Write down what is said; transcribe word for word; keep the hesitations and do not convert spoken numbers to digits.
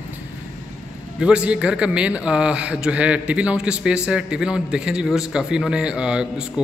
Viewers, ये घर का मेन जो है टीवी लाउंज की स्पेस है। टीवी लाउंज देखें जी व्यूअर्स, काफ़ी इन्होंने इसको।